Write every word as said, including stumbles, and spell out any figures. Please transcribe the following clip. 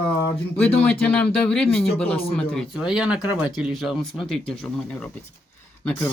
Один Вы думаете, нам до времени Стекла было выбило. Смотреть? А я на кровати лежала. Ну, смотрите, що в мене робиться. На кровати.